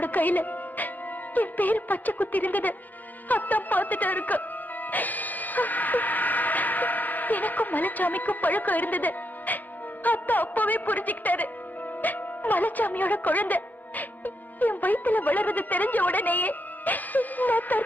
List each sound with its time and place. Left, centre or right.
0.0 s music: left
1.3 s a woman's voice: left
4.9 s music: left
10.0 s a woman's voice: left